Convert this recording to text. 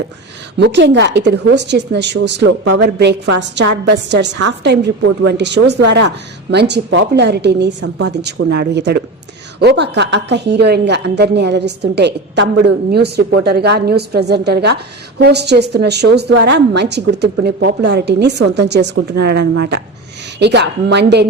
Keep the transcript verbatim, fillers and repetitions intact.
ముఖ్యంగా ఇతడు హోస్ట్ చేసిన షోస్ లో Power Breakfast, Chart Busters, Half Time Report వంటి షోస్ ద్వారా మంచి పాపులారిటీని సంపాదించుకున్నాడు ఇతడు. ఓ పక్క అక్క హీరోయిన్ గా అందరినీ అలరిస్తుంటే, తమ్ముడు న్యూస్ రిపోర్టర్ గా, న్యూస్ ప్రెజెంటర్ గా హోస్ట్ చేస్తున్న షోస్ ద్వారా మంచి గుర్తింపుని, పాపులారిటీని సొంతం చేసుకుంటున్నాడు అనమాట. ఇక మండే.